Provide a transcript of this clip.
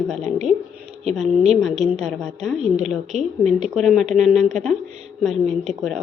ఇవ్వాలండి. ఇవన్నీ మగ్గిన తర్వాత ఇందులోకి మెంతికూర మటన్ అన్నాం కదా, మరి మెంతికూర.